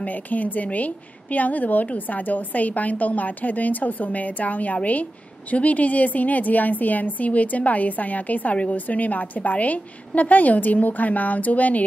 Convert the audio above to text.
မယ့်အခင်းအကျင်းတွေ၊ပြည်ထောင်စုသဘောတူစာချုပ်အစိတ်အပိုင်း3မှာထည့်သွင်းချုပ်ဆိုမယ့်အကြောင်းအရာတွေ၊ UPDJC နဲ့ GICM စည်းဝေးကျင်းပရေးဆိုင်ရာကိစ္စတွေကိုဆွေးနွေးမှာဖြစ်ပါတယ်။နှစ်ဖက်ယုံကြည်မှုခိုင်မာအောင်ကြိုးပမ်းနေ